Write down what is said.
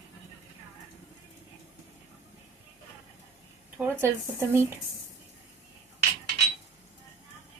थोडं चवीपुरतं मीठ.